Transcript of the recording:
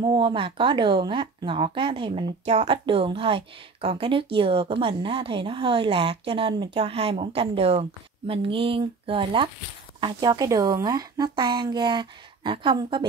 Mua mà có đường á, ngọt á, thì mình cho ít đường thôi. Còn cái nước dừa của mình á, thì nó hơi lạt cho nên mình cho 2 muỗng canh đường. Mình nghiêng rồi lắc cho cái đường á, nó tan ra, không có bị.